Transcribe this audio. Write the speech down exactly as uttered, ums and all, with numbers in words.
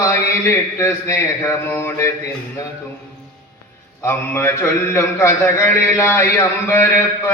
വായിലിട്ട് സ്നേഹമോടെ തിന്നതും അമ്മ ചൊല്ലും കഥകളിലായി അമ്പരപ്പ.